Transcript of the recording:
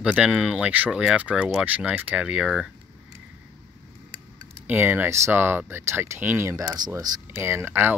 But then, like, shortly after, I watched Knife Caviar, and I saw the titanium Basilisk, and I